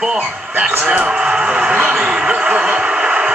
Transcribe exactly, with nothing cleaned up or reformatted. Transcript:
Ball backs down. Money with the hook.